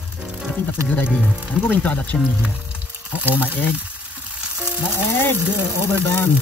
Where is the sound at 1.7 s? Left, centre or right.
Left.